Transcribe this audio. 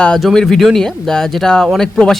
জমির ভিডিও নিয়ে, যেটা অনেক প্রবাসী।